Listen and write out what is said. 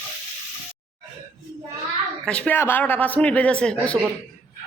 Kashpia 12টা 5 minute বেজেছে, উঁচু কর।